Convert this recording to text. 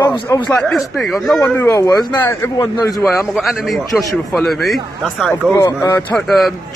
I was like this big. No one knew who I was. Now everyone knows who I am. I've got Anthony Joshua follow me. That's how it goes, man.